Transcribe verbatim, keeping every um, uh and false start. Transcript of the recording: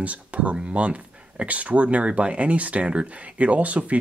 Per month. Extraordinary by any standard. It also features